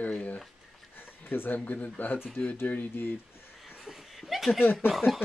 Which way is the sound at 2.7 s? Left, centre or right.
Left.